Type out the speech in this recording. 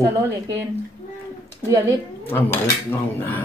Slowly again. Really? I'm no.